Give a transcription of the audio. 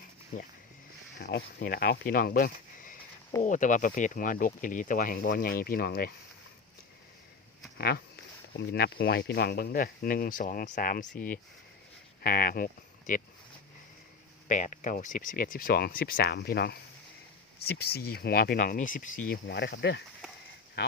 เนี่ย เอานี่แหละเอาพี่น้องเบิ้ง โอ้แต่ว่าประเภทหัวดกอีหลีแต่ว่าแห่งบ่อใหญ่พี่น้องเลย เอา ผมจะนับหัวให้พี่น้องเบิ้งเด้อหนึ่งสองสามสี่ ห้าหกเจ็ด แปดเก้า10 11 12 13พี่น้อง14หัวพี่น้องมี14หัวเด้อครับเด้อ เอา